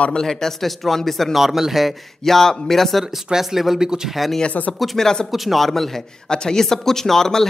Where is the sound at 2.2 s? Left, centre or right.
Centre.